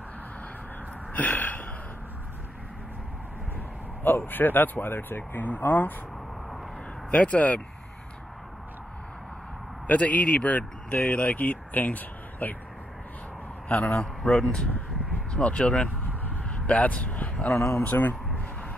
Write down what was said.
Oh shit, that's why they're taking off. That's a ED bird. They like eat things like, I don't know, rodents, small children, bats. I don't know, I'm assuming.